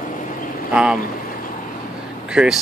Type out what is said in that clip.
Chris.